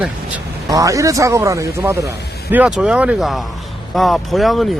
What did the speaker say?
아, 이래 작업을 하네, 요즘 아들아. 니가 조양은이가, 아, 포양은이.